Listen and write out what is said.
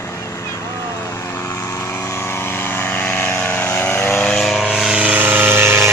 (no speech)